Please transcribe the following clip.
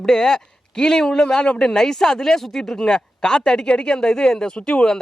அப்படியே கீழே உள்ள மேலே அப்படியே நைஸாக அதிலே சுற்றிட்டு இருக்குங்க. காற்று அடிக்க அடிக்க அந்த இது இந்த சுற்றி அந்த.